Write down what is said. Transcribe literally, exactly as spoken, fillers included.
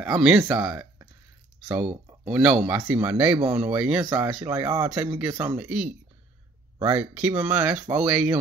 I'm inside. So, well, no, I see my neighbor on the way inside. She like, oh, take me get something to eat. Right? Keep in mind, it's four A M.